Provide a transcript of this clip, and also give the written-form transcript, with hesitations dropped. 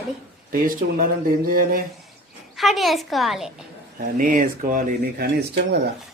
Taste ఉండాలంటే ఏం చేయాలి? హనీ వేసుకోవాలి. హనీ వేసుకోవాలి. నీకు హనీ ఇష్టం కదా?